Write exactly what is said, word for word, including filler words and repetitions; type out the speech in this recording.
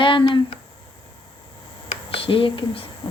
Ще якимсь.